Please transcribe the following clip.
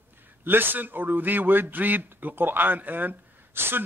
listen or they would read the Quran and Sunnah.